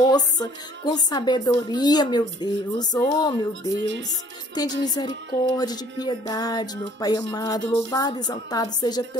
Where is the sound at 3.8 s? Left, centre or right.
Right.